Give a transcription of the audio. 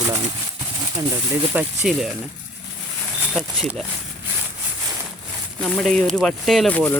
കണ്ടുണ്ട്. ഇത് പച്ചിലയാണ്, പച്ചില. നമ്മുടെ ഈ ഒരു വട്ടയില പോലെ.